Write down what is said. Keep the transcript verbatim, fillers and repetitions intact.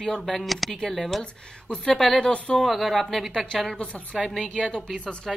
और bank Nifty के levels. उससे पहले दोस्तों, अगर आपने अभी तक चैनल को सब्सक्राइब नहीं किया है तो प्लीज सब्सक्राइब।